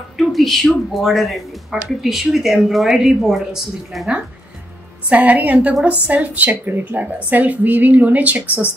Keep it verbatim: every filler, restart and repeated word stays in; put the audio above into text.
పట్టు tissue border అండి. పట్టు tissue with embroidery border వస్తుంది ఇట్లాగా. శారీ అంతా కూడా సెల్ఫ్ చెక్డ్, ఇట్లాగా సెల్ఫ్ వీవింగ్లోనే చెక్స్ వస్తాయి.